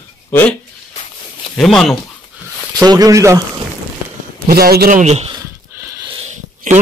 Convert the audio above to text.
ओए हे मानो, सो क्यों नहीं रहा? बताओ जरा मुझे। क्यों?